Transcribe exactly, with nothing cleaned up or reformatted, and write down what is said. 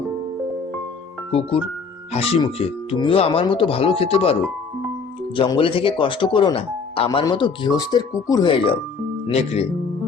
কুকুর হাসি মুখে, তুমিও আমার মতো ভালো খেতে পারো। জঙ্গলে থেকে কষ্ট করো না, আমার মতো গৃহস্থের কুকুর হয়ে যাও। নেকড়ে।